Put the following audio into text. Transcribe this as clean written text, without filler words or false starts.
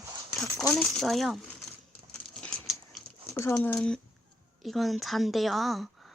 다 꺼냈어요. 우선은 이건 잔데요.